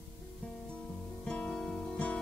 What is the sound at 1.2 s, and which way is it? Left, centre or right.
Music, centre.